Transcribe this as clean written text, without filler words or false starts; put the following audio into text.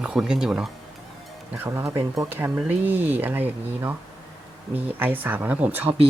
คุ้นๆกันอยู่เนาะ นะครับแล้วก็เป็นพวกแคมรี่อะไรอย่างนี้เนาะ มี i3 แล้วผมชอบ